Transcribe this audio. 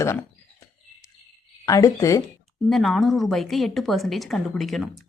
எழுதணும். அடுத்து இந்த 400 ரூபாய்க்கு 8% கண்டுபிடிக்கணும்.